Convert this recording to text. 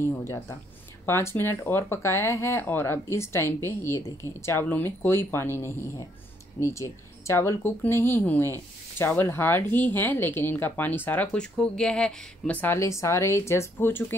हो जाता। 5 मिनट और पकाया है और अब इस टाइम पे ये देखें चावलों में कोई पानी नहीं है नीचे, चावल कुक नहीं हुए, चावल हार्ड ही हैं लेकिन इनका पानी सारा खुश्क हो गया है, मसाले सारे जज्ब हो चुके।